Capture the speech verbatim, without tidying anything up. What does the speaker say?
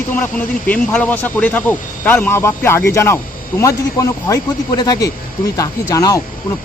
তোমরা কোনোদিন প্রেম ভালোবাসা করে থাকো, তার মা বাপকে আগে জানাও। তোমার যদি কোনো ক্ষয়ক্ষতি করে থাকে, তুমি তাকে জানাও। কোনো।